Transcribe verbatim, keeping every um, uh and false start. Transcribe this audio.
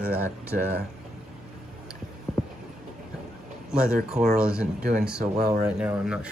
That uh, leather coral isn't doing so well right now. I'm not